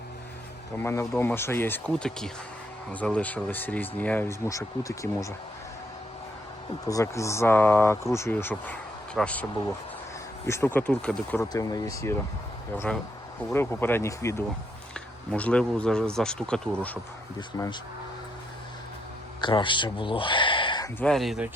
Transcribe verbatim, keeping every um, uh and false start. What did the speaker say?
У мене вдома ще є кутики, залишились різні. Я візьму ще кутики, може. Ну, позак- Закручую, щоб краще було. І штукатурка декоративна є сіра. Я вже говорив в попередніх відео. Можливо, за, за штукатуру, щоб більш-менш краще було. Двері такі.